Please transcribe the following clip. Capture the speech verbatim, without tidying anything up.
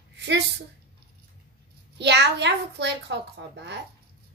Just, yeah, we have a clan called Combat.